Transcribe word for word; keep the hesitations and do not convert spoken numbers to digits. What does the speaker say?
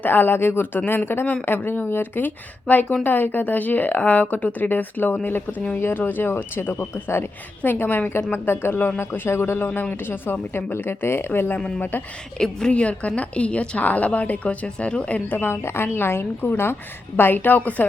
అలాగే గుర్తుంది. ఎందుకంటే మేము ఎవ్రీ న్యూ ఇయర్కి వైకుంఠ ఏకాదశి ఒక టూ త్రీ డేస్లో ఉంది, లేకపోతే న్యూ ఇయర్ రోజే వచ్చేది ఒక్కొక్కసారి. సో ఇంకా మేము ఇక్కడ మాకు దగ్గరలో ఉన్న కుషాయిగూడలో ఉన్న వెంకటేశ్వర స్వామి టెంపుల్కి అయితే వెళ్ళామన్నమాట. ఎవ్రీ ఇయర్ కన్నా ఈ ఇయర్ చాలా బాగా డెకరేట్ చేశారు. ఎంత బాగుంటే అండ్ లైన్ కూడా బయట ఒక.